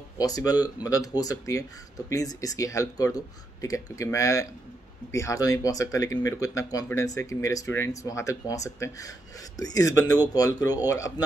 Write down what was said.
Possible मदद हो सकती है तो प्लीज़ इसकी हेल्प कर दो, ठीक है। क्योंकि मैं बिहार तो नहीं पहुंच सकता, लेकिन मेरे को इतना कॉन्फिडेंस है कि मेरे स्टूडेंट्स वहाँ तक पहुंच सकते हैं। तो इस बंदे को कॉल करो और अपना।